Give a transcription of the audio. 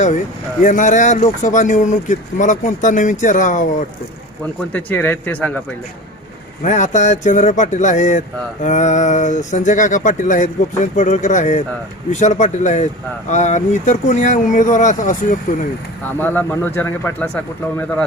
यावे. येणाऱ्या लोकसभा निवडणुकीत तुम्हाला कोणता नवीन चेहरा हवा वाटतो? कोणकोणते चेहरे आहेत ते सांगा पहिले. नाही, आता चंद्र पाटील आहेत, संजय काका पाटील आहेत, गोपीचंद पडळकर आहेत, विशाल पाटील आहेत आणि इतर कोणी उमेदवार असू शकतो नवीन? आम्हाला मनोज जरांगे पाटलाचा कुठला उमेदवार.